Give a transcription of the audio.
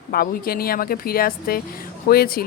বাবুইকে নিয়ে আমাকে ফিরে আসতে হয়েছিল।